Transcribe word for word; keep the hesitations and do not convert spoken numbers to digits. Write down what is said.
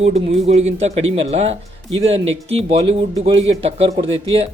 ಮೂವಿಗಳಿಗಿಂತ ಕಡಿಮೆ ಅಲ್ಲ. ಇದು ನೆಕ್ಕಿ ಬಾಲಿವುಡ್ಗಳಿಗೆ ಟಕ್ಕರ್ ಕೊಡ್ತೈತಿ.